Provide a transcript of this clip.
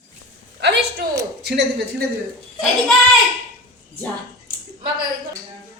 মিষ্টু। ছিঁড়ে দিবে, ছিঁড়ে দিবে। এদিকে আয়। যা। মাকে।